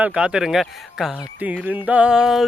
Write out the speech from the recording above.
நாள் காத்திருங்க. காத்திருந்தால்.